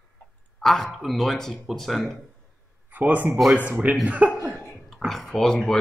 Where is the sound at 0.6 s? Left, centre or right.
Centre.